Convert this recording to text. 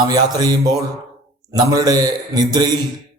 നാം യാത്ര ചെയ്യുമ്പോൾ നമ്മളുടെ നിദ്രയിൽ